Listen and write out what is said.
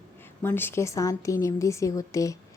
ಮನುಷ್ಯಗೆ ಶಾಂತಿ ನೆಮ್ಮದಿ ಸಿಗುತ್ತೆ.